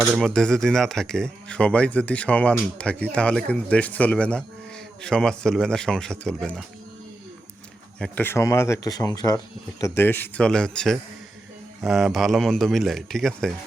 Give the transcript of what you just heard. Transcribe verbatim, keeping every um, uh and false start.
আমাদের মধ্যে যদি না থাকে, সবাই যদি সমান থাকি, তাহলে কিন্তু দেশ চলবে না, সমাজ চলবে না, সংসার চলবে না। একটা সমাজ, একটা সংসার, একটা দেশ চলে হচ্ছে ভালো মন্দ মিলায়, ঠিক আছে?